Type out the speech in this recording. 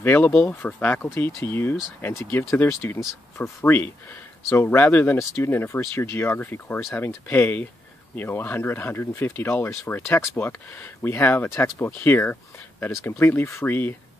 Available for faculty to use and to give to their students for free. So rather than a student in a first year geography course having to pay, $100, $150 for a textbook, we have a textbook here that is completely free.